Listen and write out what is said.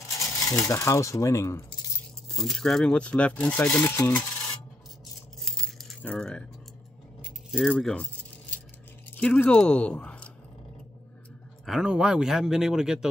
Is the house winning? So I'm just grabbing what's left inside the machine. All right. Here we go. Here we go. I don't know why we haven't been able to get